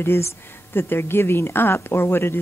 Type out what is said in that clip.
It is that they're giving up or what it